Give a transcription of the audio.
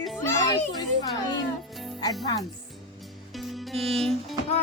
In advance.